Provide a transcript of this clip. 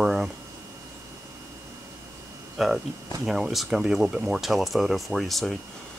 You know, it's going to be a little bit more telephoto for you. So